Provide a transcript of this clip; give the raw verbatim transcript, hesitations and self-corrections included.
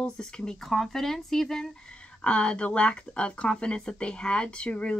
This can be confidence even, uh, the lack of confidence that they had to really.